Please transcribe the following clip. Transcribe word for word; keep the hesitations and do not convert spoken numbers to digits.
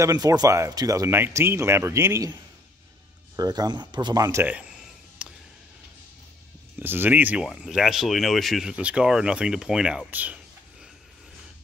Seven four five, two thousand nineteen Lamborghini Huracan Performante. This is an easy one. There's absolutely no issues with this car, nothing to point out.